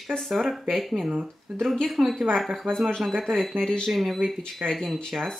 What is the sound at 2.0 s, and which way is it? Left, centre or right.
Speech, centre.